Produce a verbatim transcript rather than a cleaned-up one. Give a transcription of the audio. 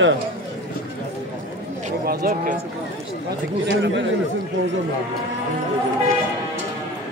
Pazar.